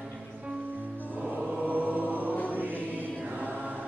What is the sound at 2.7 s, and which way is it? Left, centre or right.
Music, left.